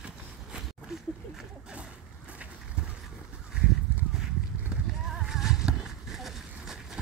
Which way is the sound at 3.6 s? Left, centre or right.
Centre.